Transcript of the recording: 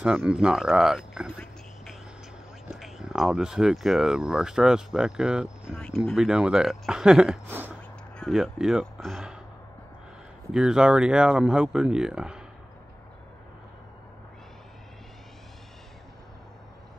Something's not right. I'll just hook reverse thrust back up and we'll be done with that. Yep. Gear's already out, I'm hoping. Yeah.